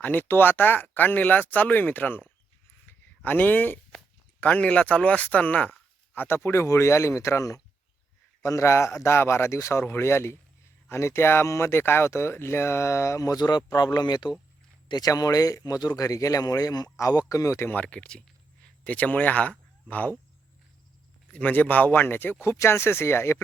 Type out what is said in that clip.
आणि तो आता काढणीला चालू आहे मित्रांनो. आणि काढणीला चालू असताना आता पुढे होळी आली मित्रांनो. 15, 10-12 दिवसावर होळी आली आणि त्यामध्ये काय होतं, मजूर प्रॉब्लेम येतो. त्याच्यामुळे मजूर घरी गेल्यामुळे आवक कमी होते मार्केटची. त्याच्यामुळे हा भाव म्हणजे भाव वाढण्याचे खूप चान्सेस आहे या एप्रिल.